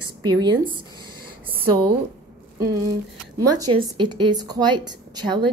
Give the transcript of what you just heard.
Experience. So much as it is quite challenging.